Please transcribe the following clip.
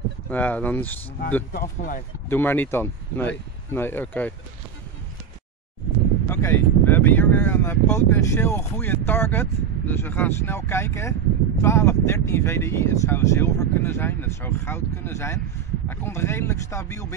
Ja, dan is Dan raak ik te afgeleid. Doe maar niet dan. Nee, oké. Oké, we hebben hier weer een potentieel goede target. Dus we gaan snel kijken. 12, 13 VDI. Het zou zilver kunnen zijn, het zou goud kunnen zijn. Hij komt redelijk stabiel binnen.